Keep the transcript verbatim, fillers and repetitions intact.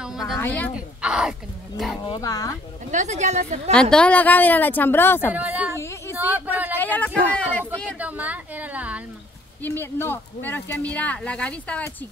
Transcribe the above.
Vaya. No va. Entonces ya lo aceptó. Entonces la Gaby era la chambrosa. Pero la, sí, y sí, no, pero la ella lo acaba de decir. Un poquito más era la Alma. Y mi, no, pero es que mira, la Gaby estaba chiquita.